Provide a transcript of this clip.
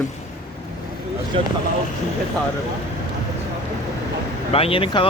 Kanal Tarım. Ben yeni kanal.